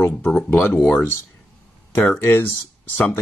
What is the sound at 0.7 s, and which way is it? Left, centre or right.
Speech, centre.